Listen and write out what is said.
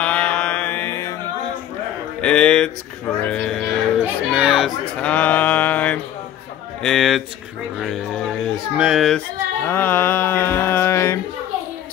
It's Christmas time. It's Christmas time.